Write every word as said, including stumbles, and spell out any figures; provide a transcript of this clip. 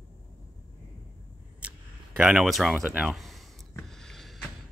Okay, I know what's wrong with it now.